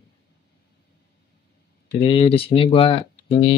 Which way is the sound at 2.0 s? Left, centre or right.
Left.